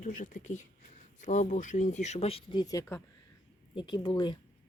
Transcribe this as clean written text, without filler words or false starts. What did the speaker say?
Дуже такий, слава Богу, що він зійшов. Бачите, дивіться, які були.